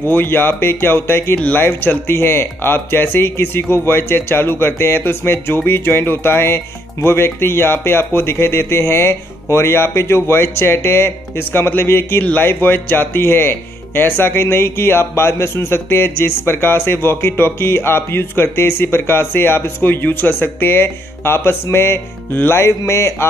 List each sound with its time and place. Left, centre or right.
0.1 s speech: left
12.2 s speech: left